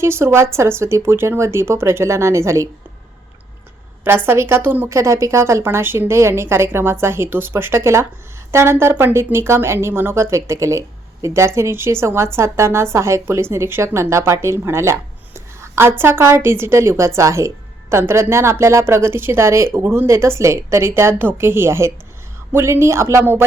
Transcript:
सुरुवात सरस्वती पूजन व दीपप्रज्वलनाने झाली. प्रास्ताविकातून मुख्याध्यापिका कल्पना शिंदे यांनी कार्यक्रमाचा हेतू स्पष्ट केला. त्यानंतर पंडित निकम यांनी मनोगत व्यक्त केले. विद्यार्थिनींशी संवाद साधताना सहाय्यक पोलीस निरीक्षक नंदा पाटील म्हणाल्या, आजचा काळ डिजिटल युगाचा आहे. तंत्रज्ञान आपल्याला प्रगतीची दारे उघडून देत असले तरी त्यात धोकेही आहेत. मुलींनी आपला मोबाईल